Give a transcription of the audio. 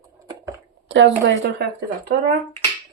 Teraz dodaję trochę aktywatora.